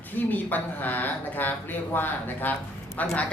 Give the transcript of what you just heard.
ที่มีปัญหานะครับเรียกว่านะครับปัญหา